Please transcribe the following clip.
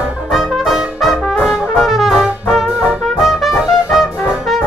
(no speech)